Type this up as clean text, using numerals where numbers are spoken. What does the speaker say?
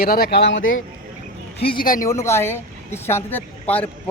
येणाऱ्या काळामध्ये ही जी काही निवडणूक आहे ती शांततेत पार.